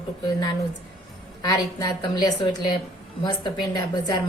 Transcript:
નાનું જ. આ રીતના તમે લેશો એટલે મસ્ત પેંડા બજારમાં.